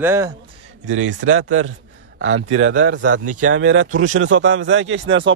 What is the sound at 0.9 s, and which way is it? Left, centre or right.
A man's voice, right.